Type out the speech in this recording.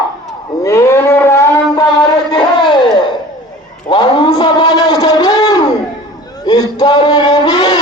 నేను రానంత వరకే. Once upon history.